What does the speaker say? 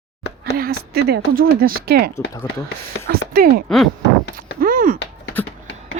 আরে আস্তে দে, এত জোরে দেশ কে? চুপ থাকো তো। আস্তে। হুম। হুম।